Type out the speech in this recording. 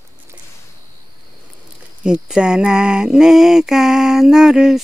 있잖아, 내가 너를.